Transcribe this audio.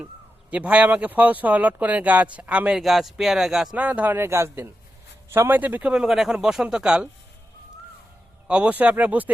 যে ভাই আমাকে ফল সহ লটকনের গাছ, আমের গাছ, পেয়ারা গাছ, নানা ধরনের গাছ দেন। সম্মানিত বৃক্ষপ্রেমীগণ, এখন বসন্তকাল, অবশ্যই আপনারা বুঝতে